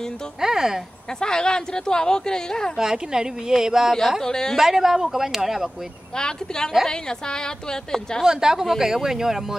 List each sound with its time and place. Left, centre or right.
0.4 s speech: centre
1.2 s speech: centre
2.8 s speech: centre
4.2 s speech: centre
4.6 s speech: centre
6.1 s speech: centre
8.2 s speech: centre